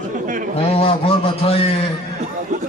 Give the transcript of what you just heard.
Ova borba traje.